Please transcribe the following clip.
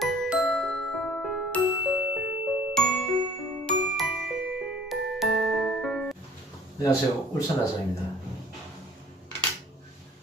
안녕하세요. 울산화성입니다.